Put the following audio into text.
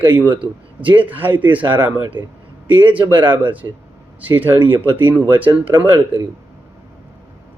કહ્યું હતું, જે થાય તે સારા માટે, તે જ બરાબર છે. શેઠાણીએ પતિનું વચન પ્રમાણ કર્યું.